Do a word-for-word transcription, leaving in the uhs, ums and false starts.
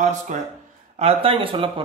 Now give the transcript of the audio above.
R square. அதுதான் இங்கே சொல்ல போகிறோம்.